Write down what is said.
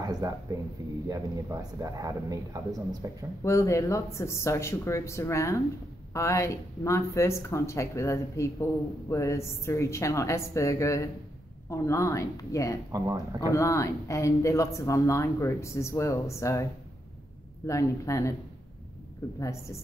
Has that been for you? Do you have any advice about how to meet others on the spectrum? Well, there are lots of social groups around. My first contact with other people was through Channel Asperger online, yeah. Online, okay. Online, and there are lots of online groups as well, so Lonely Planet, good place to